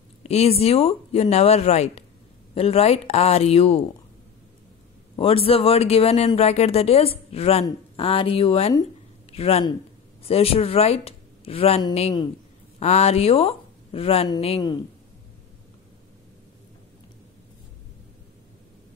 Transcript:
Is you, you never write. We'll write are you. What's the word given in bracket? That is run. R-U-N, run. So you should write running. Are you running?